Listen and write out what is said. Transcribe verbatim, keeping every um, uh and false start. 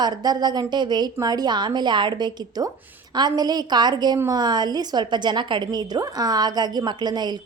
ಅರ್ಧ ಅರ್ಧ ಗಂಟೆ ವೆಯ್ಟ್ ಮಾಡಿ ಆಮೇಲೆ ಆಡಬೇಕಿತ್ತು. ಆದಮೇಲೆ ಈ ಕಾರ್ ಗೇಮ್ ಅಲ್ಲಿ ಸ್ವಲ್ಪ ಜನ ಕಡಿಮೆ ಇದ್ದರು. ಹಾಗಾಗಿ ಮಕ್ಕಳನ್ನ ಇಲ್ಲಿ.